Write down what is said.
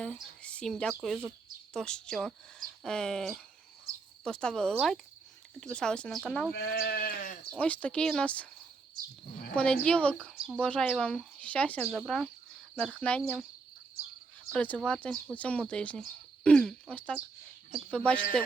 Всім дякую за те, що поставили лайк, підписалися на канал. Ось такий у нас понеділок. Бажаю вам щастя, добра, натхнення працювати у цьому тижні. Ось так, як ви бачите.